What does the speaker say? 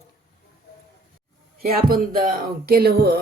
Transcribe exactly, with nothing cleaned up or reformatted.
हे आपण द- केलं हो.